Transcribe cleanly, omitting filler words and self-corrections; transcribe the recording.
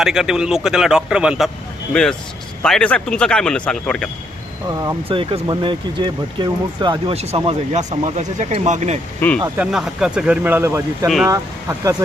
कार्यकर्ते म्हणून लोक त्याला डॉक्टर म्हणतात. तायडे साहेब, तुमचं काय म्हणणं सांगा थोडक्यात. आमचं एकच म्हणणं आहे की जे भटके विमुक्त आदिवासी समाज आहे, या समाजाच्या ज्या काही मागण्या आहेत, त्यांना हक्काचं घर मिळालं पाहिजे, त्यांना हक्काचं.